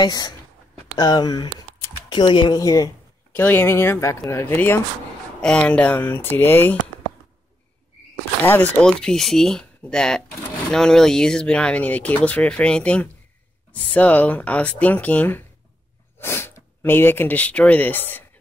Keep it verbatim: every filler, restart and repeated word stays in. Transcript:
Guys, um, Killer Gaming here, Killer Gaming here, back with another video. And um, today I have this old P C that no one really uses. We don't have any of the cables for it for anything. So I was thinking maybe I can destroy this.